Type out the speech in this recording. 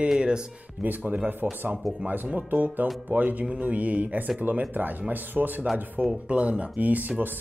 De vez em quando ele vai forçar um pouco mais o motor, então pode diminuir aí essa quilometragem. Mas se sua cidade for plana e se você